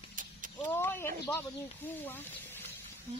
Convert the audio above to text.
โอ้ย เห็นบ่ บัดนี้คู่วะ